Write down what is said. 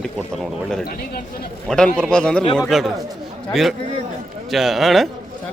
ಕೊಡ್ತಾರೆ ನೋಡಿ, ಒಳ್ಳೆ rate. Mutton purpose ಅಂದ್ರೆ ನೋಡ್ಕೊಳ್ರಿ. ಬೀರ್ ಚ ಅಣ್ಣ.